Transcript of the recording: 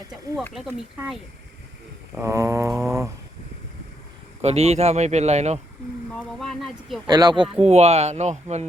จะอ้วกแล้วก็มีไข้ อ๋อ ก็ดีถ้าไม่เป็นไรเนาะ หมอบอกว่าน่าจะเกี่ยวกับ ไอเราก็กลัวเนาะมัน